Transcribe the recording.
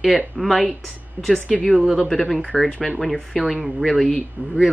It might just give you a little bit of encouragement when you're feeling really, really